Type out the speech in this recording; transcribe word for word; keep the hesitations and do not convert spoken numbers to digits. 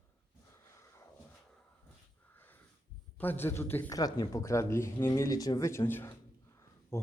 Patrz, że tu tych krat nie pokradli. Nie mieli czym wyciąć. O.